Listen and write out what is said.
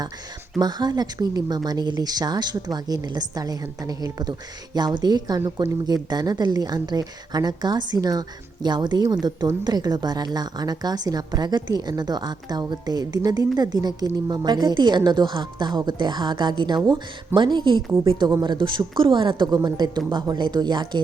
ಮಹಾಲಕ್ಷ್ಮಿ ನಿಮ್ಮ ಮನೆಯಲ್ಲಿ ಶಾಶ್ವತವಾಗಿ ನೆಲೆಸ್ತಾಳೆ ಅಂತಲೇ ಹೇಳ್ಬೋದು. ಯಾವುದೇ ಕಾರಣಕ್ಕೂ ನಿಮಗೆ ಧನದಲ್ಲಿ ಅಂದರೆ ಹಣಕಾಸಿನ ಯಾವುದೇ ಒಂದು ತೊಂದರೆಗಳು ಬರಲ್ಲ. ಹಣಕಾಸಿನ ಪ್ರಗತಿ ಅನ್ನೋದು ಆಗ್ತಾ ಹೋಗುತ್ತೆ. ದಿನದಿಂದ ದಿನಕ್ಕೆ ನಿಮ್ಮ ಪ್ರಗತಿ ಅನ್ನೋದು ಆಗ್ತಾ ಹೋಗುತ್ತೆ. ಹಾಗಾಗಿ ನಾವು ಮನೆಗೆ ಗೂಬೆ ತೊಗೊಂಬರೋದು ಶುಕ್ರವಾರ ತೊಗೊಂಬಂದ್ರೆ ತುಂಬ ಒಳ್ಳೆಯದು. ಯಾಕೆ?